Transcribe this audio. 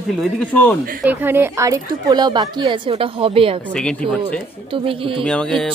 এদিকে শোন, এখানে আরেকটু পোলাও বাকি আছে, ওটা হবে এখন। সেকেন্ড টিপ হচ্ছে, তুমি আমাকে।